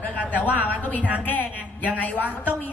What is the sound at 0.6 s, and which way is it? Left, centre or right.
A woman's voice, left.